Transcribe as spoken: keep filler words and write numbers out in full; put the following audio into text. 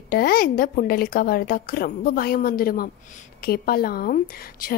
இந்த புண்டலிகா வரதாக்கு ரொம்ப பயம் வந்துடுமாம். கேட்பாலாம்.